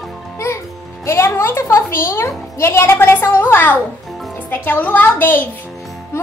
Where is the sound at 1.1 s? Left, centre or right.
Left.